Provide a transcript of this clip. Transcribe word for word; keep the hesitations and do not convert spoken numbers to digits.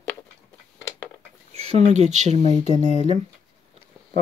Şunu geçirmeyi deneyelim.